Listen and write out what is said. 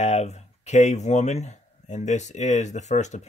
Have Cavewoman, and this is the first appearance.